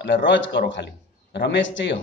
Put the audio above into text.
એટલે ર જ કરો ખાલી. રમેશ છે.